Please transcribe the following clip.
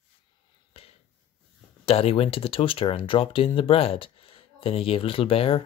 Daddy went to the toaster and dropped in the bread. Then he gave Little Bear